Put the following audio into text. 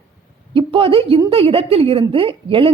இப்போது இந்த இடத்தில் இருந்து.